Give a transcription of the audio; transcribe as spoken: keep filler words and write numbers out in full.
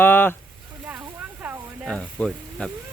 คุณน่ะห่วงเขานะ เออพูดครับ